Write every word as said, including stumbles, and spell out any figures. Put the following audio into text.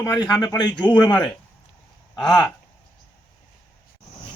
મારી સામે પડે એ જોવું હે મારે. હા.